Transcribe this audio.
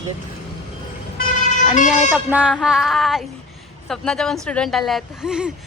आणि ही आहे सपना. हाय. सपनाच्या पण स्टुडंट आल्या आहेत.